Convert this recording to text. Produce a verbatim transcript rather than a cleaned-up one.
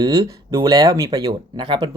รือดูแล้วมีประโยชน์นะครับ